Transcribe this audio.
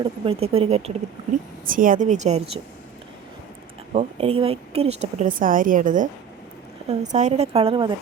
എടുക്കുമ്പോഴത്തേക്ക് ഒരു get ready with കൂടി ചെയ്യാമെന്ന് വിചാരിച്ചു. അപ്പോൾ എനിക്ക് ഭയങ്കര ഇഷ്ടപ്പെട്ടൊരു സാരിയാണിത്. സാരിയുടെ കളർ വന്നിട്ട്.